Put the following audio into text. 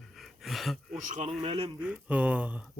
Oshxoning ma'lumdi. Ha.